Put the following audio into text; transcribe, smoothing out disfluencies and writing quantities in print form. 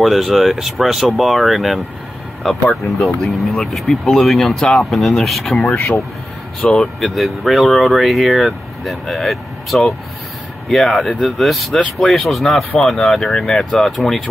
There's a espresso bar and then apartment building. I mean, look, there's people living on top, and then there's commercial. So the railroad right here. Then so yeah, this place was not fun during that 2020.